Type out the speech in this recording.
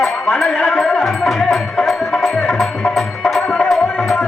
வல்ல.